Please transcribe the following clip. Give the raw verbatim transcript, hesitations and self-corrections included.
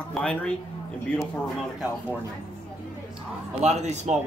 Winery in beautiful Ramona, California. A lot of these small